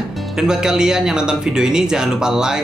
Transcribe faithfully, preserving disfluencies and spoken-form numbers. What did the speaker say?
Dan buat kalian yang nonton video ini, jangan lupa like,